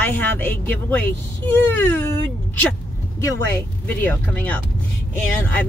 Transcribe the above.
I have a giveaway, huge giveaway video coming up, and I've